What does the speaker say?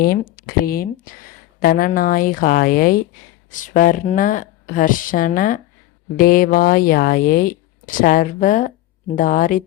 ஹ்ரீம் தனநாயகாயை ஸ்வர்ணஹர்ஷண தேவாயாயை சர்வ.